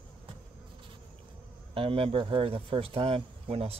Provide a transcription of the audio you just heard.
I remember her the first time when I saw.